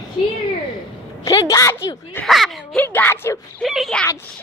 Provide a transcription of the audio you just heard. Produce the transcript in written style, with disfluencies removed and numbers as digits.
Cheater! He got you! Ha! He got you! He got you!